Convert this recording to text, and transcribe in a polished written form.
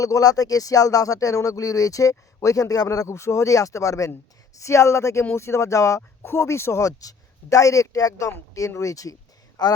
গোলা থেকে শিয়ালদা আসার ট্রেন অনেকগুলি রয়েছে, ওইখান থেকে আপনারা খুব সহজেই আসতে পারবেন। শিয়ালদা থেকে মুর্শিদাবাদ যাওয়া খুবই সহজ, ডাইরেক্ট একদম ট্রেন রয়েছে। আর।